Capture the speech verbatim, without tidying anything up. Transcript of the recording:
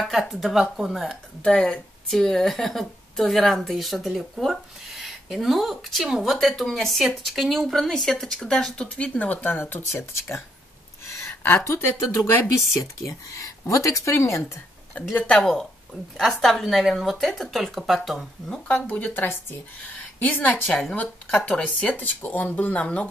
Пока-то до балкона, до, до веранды еще далеко. Ну, к чему? Вот это у меня сеточка не убранная, сеточка даже тут видно, вот она тут сеточка. А тут это другая без сетки. Вот эксперимент для того, оставлю, наверное, вот это только потом. Ну, как будет расти. Изначально, вот которая сеточка, он был намного